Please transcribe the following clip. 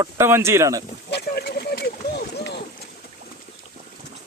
കൊട്ടവഞ്ചിയിലാണ്.